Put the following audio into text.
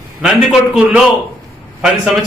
నందికొట్కూరులో 10 సంవత్సరాలు.